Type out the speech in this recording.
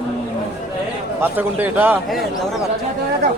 বাচ্চা কোনটা এটা?